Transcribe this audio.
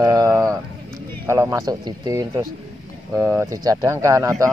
Kalau masuk di tim terus dicadangkan atau